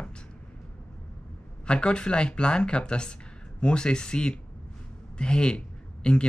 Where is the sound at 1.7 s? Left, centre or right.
Centre.